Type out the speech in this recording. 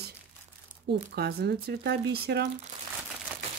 Указаны цвета бисера.